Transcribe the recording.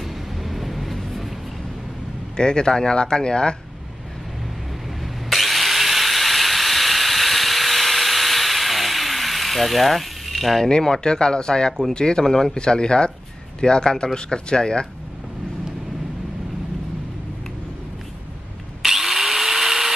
Oke, kita nyalakan ya. Nah, lihat ya. Nah, ini mode kalau saya kunci, teman-teman bisa lihat dia akan terus kerja ya.